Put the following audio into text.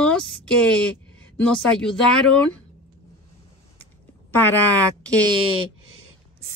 Que nos ayudaron para que